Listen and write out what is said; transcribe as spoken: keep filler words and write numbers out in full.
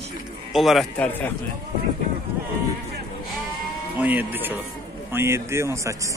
Olar ətləri təxminən on yeddi kilo. on yeddi on səkkiz.